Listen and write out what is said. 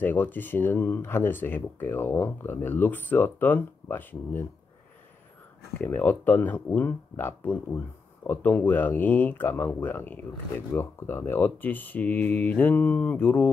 어찌씨는 하늘색 해볼게요. 그 다음에 looks 어떤 맛있는, 그 다음에 어떤 운, 나쁜 운, 어떤 고양이, 까만 고양이 이렇게 되고요. 그 다음에 어찌씨는 요런.